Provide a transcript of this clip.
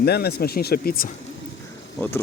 Де найсмачніша піца? От.